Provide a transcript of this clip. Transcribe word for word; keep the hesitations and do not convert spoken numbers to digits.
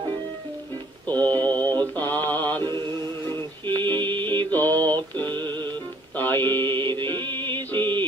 東山卑族大理。